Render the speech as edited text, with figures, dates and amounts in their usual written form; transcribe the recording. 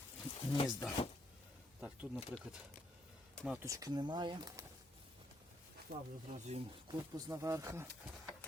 Гнізда. Так, тут, наприклад, маточки немає. Ставлю зразу їм корпус наверх.